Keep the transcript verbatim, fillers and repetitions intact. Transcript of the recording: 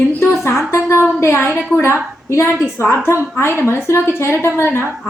ఎంతో శాంతంగా ఉండే ఆయన కూడా ఇలాంటి స్వార్థం ఆయన మనసులోకి చేరటం వలన.